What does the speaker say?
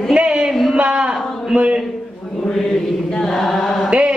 내 마음을 울린다. 내.